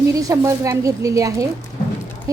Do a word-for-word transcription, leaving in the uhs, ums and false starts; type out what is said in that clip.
मिरी शंभर ग्रॅम घेतलेली आहे. हे.